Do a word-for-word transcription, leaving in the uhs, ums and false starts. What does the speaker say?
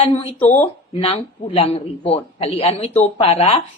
Mo ito ng pulang ribbon. Talian mo ito para